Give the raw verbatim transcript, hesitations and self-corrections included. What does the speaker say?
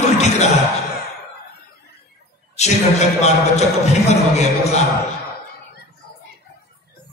टिक रहा है। छह घंटे के बाद बच्चा को फीवर हो गया, बुखार।